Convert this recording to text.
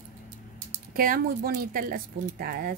Quedan muy bonitas las puntadas.